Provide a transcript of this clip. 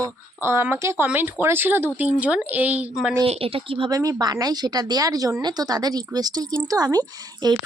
আমাকে কমেন্ট করেছিল দু তিনজন এই মানে এটা কিভাবে আমি বানাই সেটা দেওয়ার জন্যে, তো তাদের রিকোয়েস্টেই কিন্তু আমি এই।